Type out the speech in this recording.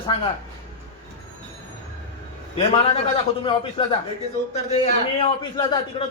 सांगा. ते मला नका दाखव, तुम्ही ऑफिसला जा. लेखीचं उत्तर दे यार. तुम्ही ऑफिसला जा तिकडे.